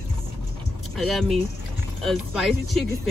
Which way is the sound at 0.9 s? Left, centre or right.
Centre.